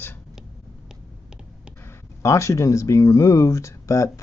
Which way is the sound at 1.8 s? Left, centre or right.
Left.